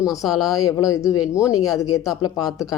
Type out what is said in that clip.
மசாலா எவ்வளோ இது வேணுமோ நீங்கள் அதுக்கு ஏற்றாப்புல பார்த்து.